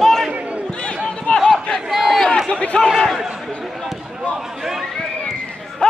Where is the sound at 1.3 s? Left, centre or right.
Centre.